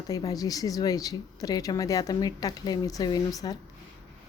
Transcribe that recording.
आता ही भाजी शिजवायची. तर याच्यामध्ये आता मीठ टाकलं आहे मी चवीनुसार.